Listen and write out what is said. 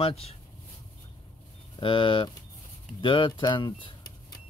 Much dirt and